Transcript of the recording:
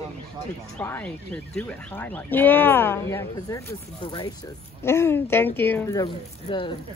To try to do it high like that. Yeah, because they're just voracious. Thank you. The